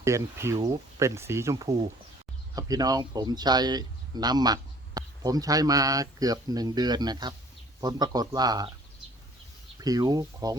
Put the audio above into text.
เปลี่ยนผิวเป็นสีชมพู ครับพี่น้องผมใช้น้ำหมัก ผมใช้มาเกือบ1 เดือนนะครับ ผลปรากฏว่า ผิวของ